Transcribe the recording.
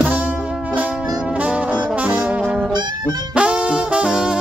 (no speech)